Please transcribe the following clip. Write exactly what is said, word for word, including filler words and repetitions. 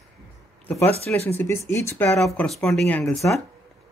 The first relationship is each pair of corresponding angles are.